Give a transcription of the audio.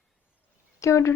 Gördüğünüz